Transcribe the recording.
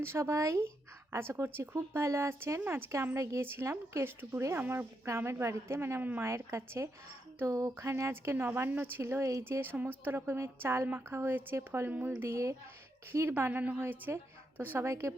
সবাই আশা করছি খুব ভালো আছেন। আজকে আমরা গিয়েছিলাম কেষ্টপুরে আমার গ্রামের বাড়িতে, মানে আমার মায়ের কাছে। তো ওখানে আজকে নবান্ন ছিল। এই যে সমস্ত রকমের চাল মাখা হয়েছে, ফলমূল দিয়ে ক্ষীর বানানো হয়েছে। তো সবাইকে।